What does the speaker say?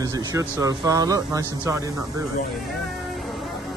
As it should so far. Look, nice and tidy in that boot.